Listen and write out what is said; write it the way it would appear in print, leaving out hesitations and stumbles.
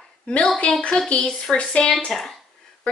Milk and cookies for Santa.